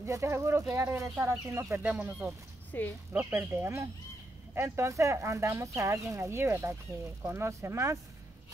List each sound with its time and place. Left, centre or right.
0.0 s speech: right
1.8 s speech: right
2.7 s speech: left
3.1 s speech: right